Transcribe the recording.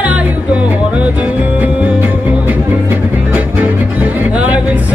Are you gonna do? I've been